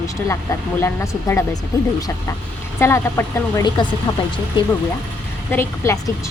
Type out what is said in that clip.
चविष्ट लागतात, मुलांनासुद्धा डब्यासाठी देऊ शकता. चला आता पटकन वडे कसे थापायचे ते बघूया. तर एक प्लॅस्टिकची